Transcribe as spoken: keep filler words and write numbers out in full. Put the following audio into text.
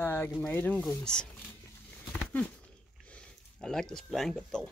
Made in Greece. Hmm. I like this blanket though.